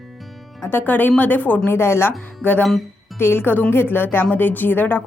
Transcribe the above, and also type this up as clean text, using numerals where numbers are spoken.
आता कढईमध्ये फोडणी द्यायला गरम तेल करून घेतलं, त्यामध्ये जिरं टाकून.